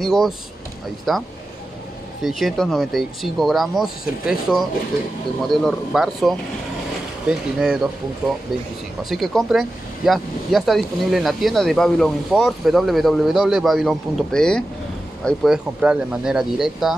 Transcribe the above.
Amigos, ahí está. 695 gramos es el peso del modelo Barzo 29 2.25. Así que compren, ya está disponible en la tienda de Babylon Imports, www.babylon.pe. Ahí puedes comprar de manera directa.